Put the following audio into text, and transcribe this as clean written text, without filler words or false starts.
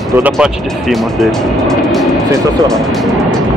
Toda a parte de cima dele. Sensacional.